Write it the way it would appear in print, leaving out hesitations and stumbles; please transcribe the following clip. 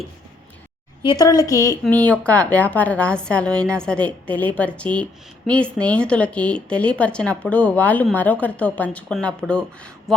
ఇతరులకి మీ యొక్క వ్యాపార రహస్యాలు అయినా సరే తెలియపరిచి మీ స్నేహితులకి తెలియపరిచినప్పుడు వాళ్ళు మరొకరితో పంచుకున్నప్పుడు.